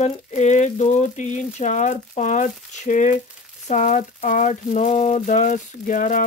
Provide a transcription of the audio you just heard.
1 2 3 4 5 6 7 8 9 10 11।